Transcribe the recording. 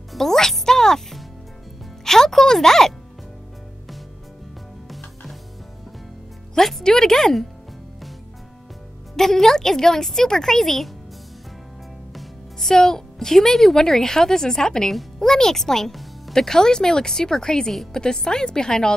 Blast off! How cool is that? Let's do it again! The milk is going super crazy! So, you may be wondering how this is happening. Let me explain. The colors may look super crazy, but the science behind all